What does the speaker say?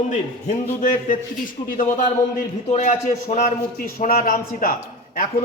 মন্দির হিন্দুদের 33 কোটি দেবতার মন্দির, ভিতরে আছে সোনার মূর্তি, সোনার রামসীতা। এখন।